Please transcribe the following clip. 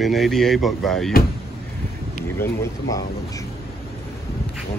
NADA book value, even with the mileage.